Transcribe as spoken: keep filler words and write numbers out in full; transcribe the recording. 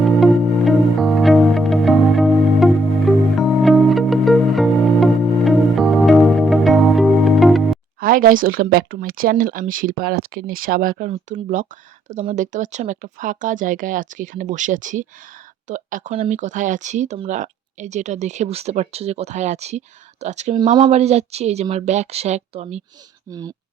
Hi guys, welcome back to my channel. আমি শিল্পা, আর আজকে নিয়ে এসেছি আবার একটা নতুন ব্লগ। তো তোমরা দেখতে পাচ্ছ আমি একটা ফাঁকা জায়গায় আজকে এখানে বসে আছি। তো এখন আমি কোথায় আছি তোমরা এই যেটা দেখে বুঝতে পারছো যে কোথায় আছি। তো আজকে আমি মামা বাড়ি যাচ্ছি। এই যে আমার ব্যাগ শ্যাক, তো আমি।